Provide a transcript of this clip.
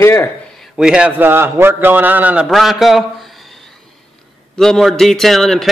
Here we have work going on on the Bronco. A little more detailing and